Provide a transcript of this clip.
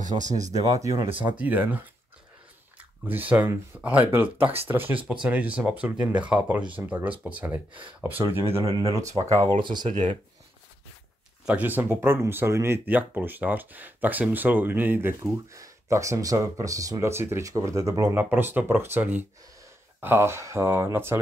Vlastně z 9. na 10. den, kdy jsem ale byl tak strašně spocený, že jsem absolutně nechápal, že jsem takhle spocený. Absolutně mi to nedocvakávalo, co se děje. Takže jsem opravdu musel vyměnit jak polštář, tak jsem musel vyměnit deku, tak jsem musel prostě sundat si tričko, protože to bylo naprosto prochcený. A na celý